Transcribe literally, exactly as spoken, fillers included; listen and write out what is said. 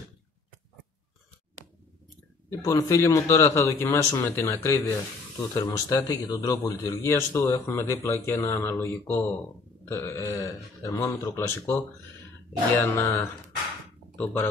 Λοιπόν, φίλοι μου, τώρα θα δοκιμάσουμε την ακρίβεια του θερμοστάτη και τον τρόπο λειτουργίας του. Έχουμε δίπλα και ένα αναλογικό ε, θερμόμετρο κλασικό για να το παρακολουθήσουμε.